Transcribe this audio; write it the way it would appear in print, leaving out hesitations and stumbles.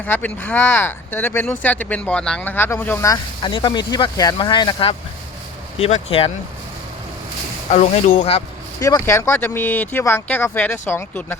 นะครับเป็นผ้าจะได้เป็นรุ่น Z จะเป็นเบาะหนังนะครับท่านผู้ชมนะ อันนี้ก็มีที่พักแขนมาให้นะครับ ที่พักแขน เอาลงให้ดูครับ ที่พักแขนก็จะมีที่วางแก้วกาแฟได้ 2 จุดนะ